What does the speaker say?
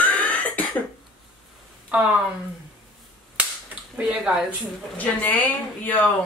But yeah, guys. Janae, yo.